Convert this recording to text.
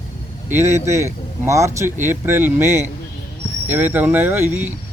ఏదైతే March, April, మే ఏవైతే ఉన్నాయో ఇది.